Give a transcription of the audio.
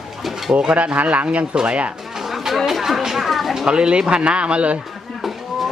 โอ้ขนาดหันหลังยังสวยอ่ะ เขาเลยรีบหันหน้ามาเลย